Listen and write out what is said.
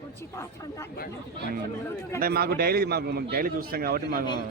అంటే మాకు డైలీ చూస్తాం కాబట్టి మాకు.